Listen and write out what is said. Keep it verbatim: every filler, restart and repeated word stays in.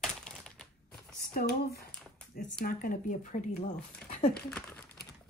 stove, it's not gonna be a pretty loaf.